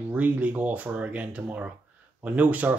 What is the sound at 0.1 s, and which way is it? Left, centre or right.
Speech, right.